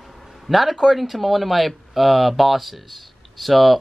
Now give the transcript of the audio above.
Not according to one of my bosses. So.